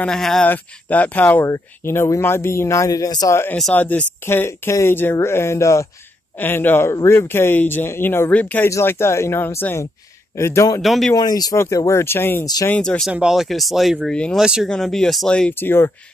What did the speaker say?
To have that power. You know, we might be united inside this cage and rib cage, and, you know, rib cage like that. You know what I'm saying? Don't be one of these folk that wear chains. Chains are symbolic of slavery. Unless you're going to be a slave to your